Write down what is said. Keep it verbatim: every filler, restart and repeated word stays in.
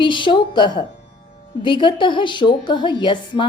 विशोकः, विगतः शोकः यस्मात्।